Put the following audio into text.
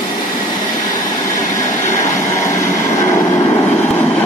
(no speech)